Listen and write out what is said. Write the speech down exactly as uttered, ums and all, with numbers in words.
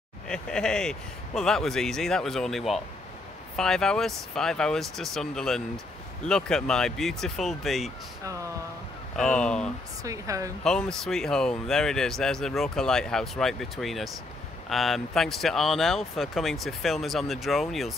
Hey, well that was easy. That was only what? Five hours? Five hours to Sunderland. Look at my beautiful beach. Oh, Oh. Home sweet home. Home sweet home. There it is. There's the Roker Lighthouse right between us. Um, thanks to Arnell for coming to film us on the drone. You'll